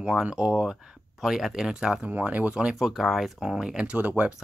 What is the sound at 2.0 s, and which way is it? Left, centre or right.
Speech, right.